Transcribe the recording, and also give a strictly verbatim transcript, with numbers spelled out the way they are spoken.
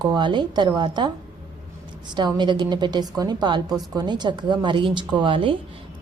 కోవాలి. తర్వాత స్టవ్ మీద గిన్నె పెట్టేసుకొని పాలు పోసుకొని చక్కగా మరిగించుకోవాలి.